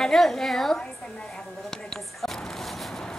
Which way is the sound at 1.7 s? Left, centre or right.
Centre.